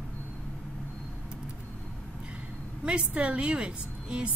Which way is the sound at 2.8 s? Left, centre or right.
Right.